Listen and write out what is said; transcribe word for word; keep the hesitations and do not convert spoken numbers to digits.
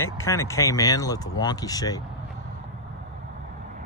It kind of came in with a wonky shape.